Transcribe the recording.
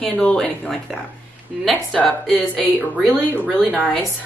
Candle, anything like that. Next up is a really, really nice